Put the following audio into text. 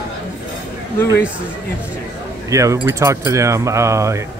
Louis Institute. Yeah, we talked to them.